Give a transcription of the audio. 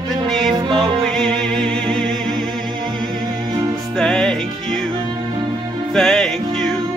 Beneath my wings. Thank you, thank you.